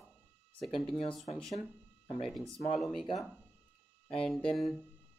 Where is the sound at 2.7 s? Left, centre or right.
Centre.